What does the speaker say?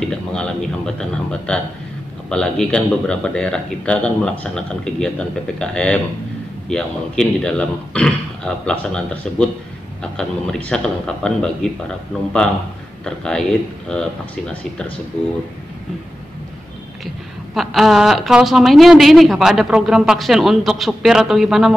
Tidak mengalami hambatan-hambatan. Apalagi kan beberapa daerah kita kan melaksanakan kegiatan PPKM yang mungkin di dalam pelaksanaan tersebut akan memeriksa kelengkapan bagi para penumpang terkait vaksinasi tersebut. Oke. Pak, kalau selama ini ada ini Pak, ada program vaksin untuk supir atau gimana?